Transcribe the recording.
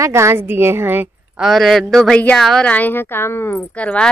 गांज दिए हैं और दो भैया और आए हैं, काम करवा।